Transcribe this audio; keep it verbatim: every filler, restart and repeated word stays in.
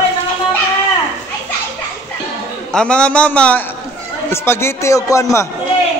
Ang mga mama, spaghetti o kuan ma.